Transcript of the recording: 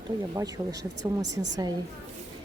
То я бачу лише в цьому сінсеї.